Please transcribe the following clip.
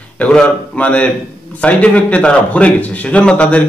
এগুলোর মানে সাইড এফেক্টে তারা ভরে গেছে। সেজন্য তাদের।